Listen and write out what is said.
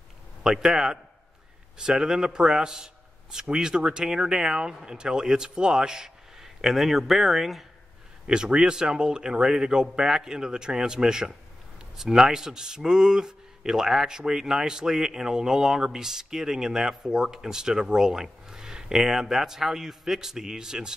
Like that. Set it in the press, squeeze the retainer down until it's flush, and then your bearing is reassembled and ready to go back into the transmission. It's nice and smooth, it'll actuate nicely, and it will no longer be skidding in that fork instead of rolling. And that's how you fix these.